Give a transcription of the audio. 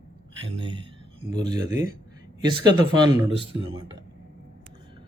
ఆయన బుర్జ్ అది ఇసుక తుఫాను నడుస్తుంది అన్నమాట.